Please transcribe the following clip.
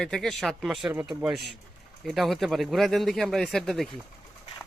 থেকে 7 মাসের মতো বয়স এটা হতে পারে। ঘুরাই দেন দেখি, আমরা এই সাইডটা দেখি।